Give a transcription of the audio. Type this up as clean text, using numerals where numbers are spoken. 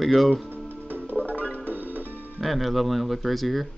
We go. Man, they're leveling up like crazy here.